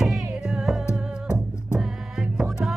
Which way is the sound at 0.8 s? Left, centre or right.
Left.